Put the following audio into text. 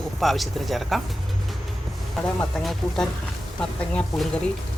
ഉപ്പ് ആവശ്യത്തിന് ചേർക്കാം. അവിടെ മത്തങ്ങ കൂട്ടാൻ, മത്തങ്ങ പുളിങ്കറി.